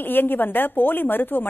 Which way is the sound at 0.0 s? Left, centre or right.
Left.